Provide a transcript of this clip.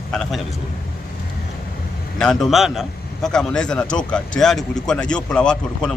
Anafanya vizuri, na ndio maana mpaka Harmonize anatoka tayari kulikuwa na jopo la watu walikuwa.